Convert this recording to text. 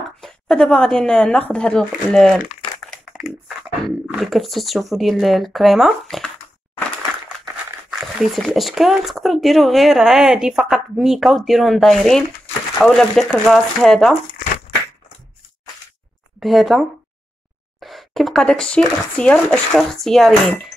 فدابا غادي ناخذ هاد اللي كيف تشوفوا ديال الكريمة، خديت هاد الاشكال، تقدروا ديروا غير عادي فقط بميكا وديروهم دايرين، اولا بداك الراس هذا بهذا، كيبقى داكشي اختيار، الاشكال اختياريين.